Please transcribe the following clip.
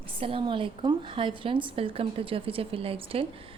அஸ்ஸலாமு அலைக்கும். Hi friends, welcome to Jafi Jafi lifestyle.